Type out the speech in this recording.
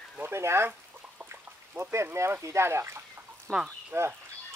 บ่เป็นหยัง บ่เป็น แม่มันฉีดยาแล้ว บ่ เออ